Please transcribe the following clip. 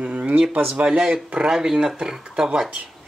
Не позволяют правильно трактовать.